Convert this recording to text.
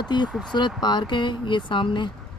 बहुत ही खूबसूरत पार्क है ये सामने।